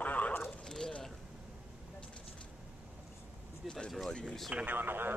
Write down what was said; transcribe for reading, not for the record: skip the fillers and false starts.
Yeah. We did that just for you, sir.